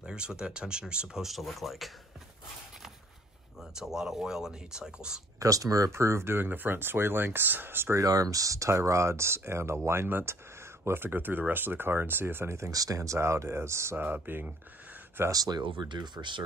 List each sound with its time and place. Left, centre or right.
0.0 s speech: centre
3.7 s speech: centre
5.4 s speech: right
5.9 s speech: right
8.0 s speech: right
12.7 s speech: right
13.9 s speech: right
16.2 s speech: right